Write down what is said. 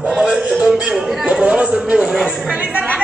Vamos a ver, esto en vivo. Los programas en vivo, gracias.